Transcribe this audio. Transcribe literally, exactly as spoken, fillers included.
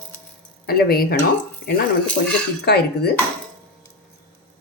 நல்லா வேகணும். ஏன்னா வந்து கொஞ்சம் திக்காக இருக்குது.